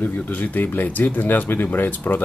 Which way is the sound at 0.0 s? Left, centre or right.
Left.